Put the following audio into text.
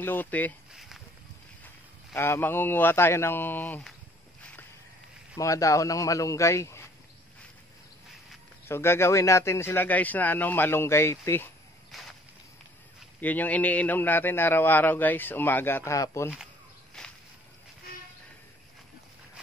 Lote. Mangunguha tayo ng mga dahon ng malunggay. So gagawin natin sila guys na ano, malunggay tea. Yun yung iniinom natin araw-araw guys, umaga at hapon.